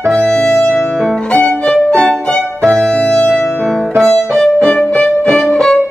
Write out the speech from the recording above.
(no speech)